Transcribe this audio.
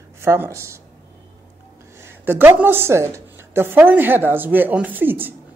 Farmers. The governor said the foreign herders were unfit.